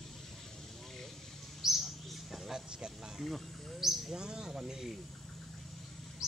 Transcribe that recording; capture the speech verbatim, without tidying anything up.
Skelet, sket lah. Ya, wani.